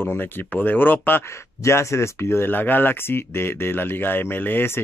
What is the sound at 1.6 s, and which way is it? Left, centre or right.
Speech, left.